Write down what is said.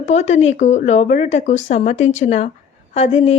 పోతు నీకు లోబడుటకు సమ్మతించునా? అది నీ